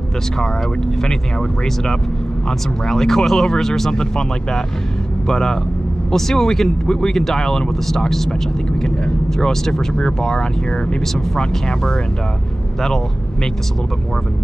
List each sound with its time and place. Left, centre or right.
1.0 s speech: centre